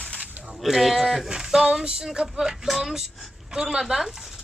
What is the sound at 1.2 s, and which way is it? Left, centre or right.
Speech, centre.